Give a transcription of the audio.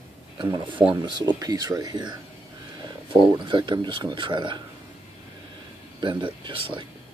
I'm going to form this little piece right here forward. In fact, I'm just going to try to bend it just like